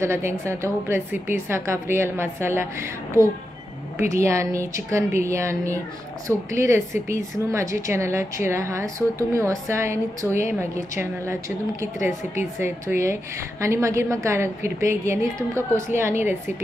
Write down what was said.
जाल्यार तेंका सांगता खूब रेसिपीज आहा, काफ्रियल मसाला, पोक बिरयानी, चिकन बिरयानी, सगळी रेसिपीज न्हू म्हाजे चॅनलाचेर आहा. सो तुमी वसाय आनी चोयाय मागीर चॅनलाचेर तुमकां कितें रेसिपीज जाय चोयाय आनी मागीर म्हाका फिडबॅक दी आनी तुमकां कसली आनी रेसिपी.